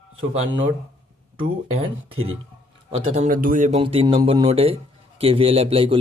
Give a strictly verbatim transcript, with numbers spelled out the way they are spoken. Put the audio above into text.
Super node two and three অর্থাৎ আমরা দুই এবং তিন নম্বর নোডে কেভিএল অ্যাপ্লাই করলে।